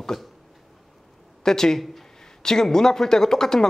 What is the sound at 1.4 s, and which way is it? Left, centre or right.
A man's voice, centre.